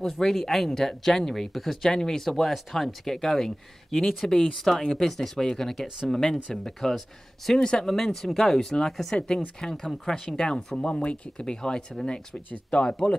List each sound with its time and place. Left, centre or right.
0.0 s speech: centre